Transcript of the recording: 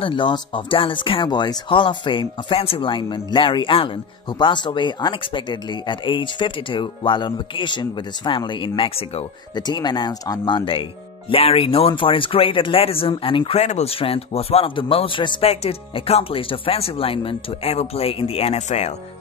Loss of Dallas Cowboys Hall of Fame offensive lineman Larry Allen, who passed away unexpectedly at age 52 while on vacation with his family in Mexico, the team announced on Monday. Larry, known for his great athleticism and incredible strength, was one of the most respected, accomplished offensive linemen to ever play in the NFL.